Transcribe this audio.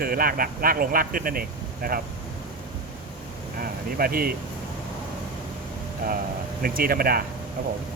คือลากลงลากขึ้นนั่นเองนะครับ อันนี้มาที่1G ธรรมดาครับผม